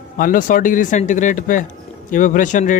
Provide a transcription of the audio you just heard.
मान लो 100 degree centigrade पे evaporation rate.